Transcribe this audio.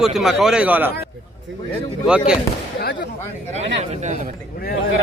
మా కవరేజ్ కావాలా? ఓకే.